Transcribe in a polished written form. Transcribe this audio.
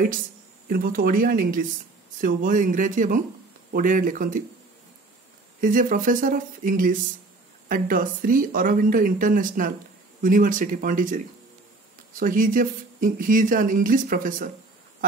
Writes in both Odia and English. ସେ ଉଭୟ ଇଂରାଜୀ ଏବଂ ଓଡ଼ିଆରେ ଲେଖନ୍ତି। He is a professor of English at the Sri Aurobindo International University, Pondicherry. So he is an English professor.